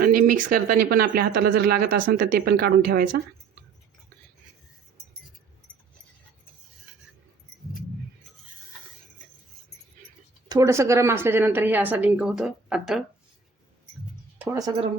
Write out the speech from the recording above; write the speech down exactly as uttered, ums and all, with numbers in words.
आणि मिक्स करताना पण आपल्या हाताला जर लागत असेल तर ते पण काढून ठेवायचा. थोडंसं गरम असल्याच्यानंतर हे असा डिंक होतं पातळ, थोडासा गरम.